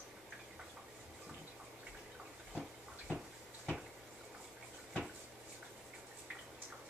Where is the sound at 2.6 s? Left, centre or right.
Right.